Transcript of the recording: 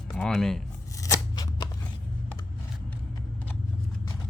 อ๋อ นี่